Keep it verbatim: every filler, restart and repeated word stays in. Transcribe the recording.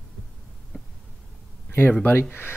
Hey everybody.